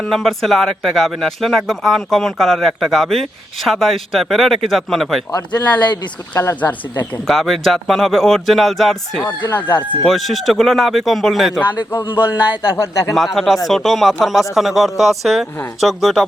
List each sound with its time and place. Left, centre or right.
0.0 s speech: centre
5.3 s speech: left
6.6 s speech: centre
7.3 s speech: centre
9.5 s speech: left
10.0 s speech: centre
12.6 s speech: left
13.1 s speech: centre